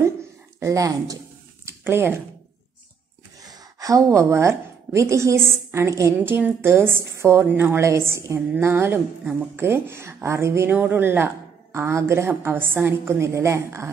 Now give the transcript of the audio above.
Land. Clear? However, with his unending thirst for knowledge, എന്നാലും നമുക്ക് അറിവിനോടുള്ള ആഗ്രഹം അവസാനിക്കുന്നില്ല, അല്ലേ?